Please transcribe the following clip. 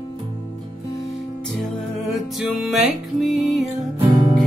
Tell her to make me a